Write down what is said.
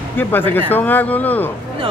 ¿Qué pasa? ¿Que son algo los dos?